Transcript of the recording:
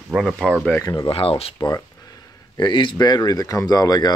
run the power back into the house. But yeah, each battery that comes out, I got